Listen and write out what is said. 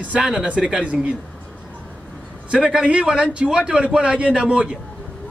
Sana na serikali zingine. Serikali hii wananchi wote walikuwa na ajenda moja.